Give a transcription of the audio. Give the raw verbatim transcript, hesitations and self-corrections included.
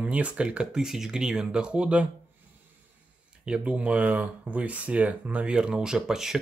Несколько тысяч гривен дохода. Я думаю, вы все, наверное, уже подсчитали.